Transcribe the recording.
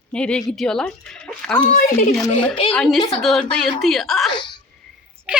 Nereye gidiyorlar? Annesinin yanına. Annesi de orada yatıyor. Ah!